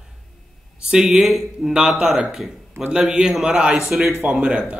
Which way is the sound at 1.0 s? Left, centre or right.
Centre.